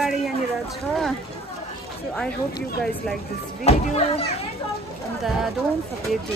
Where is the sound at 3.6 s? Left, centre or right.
Left.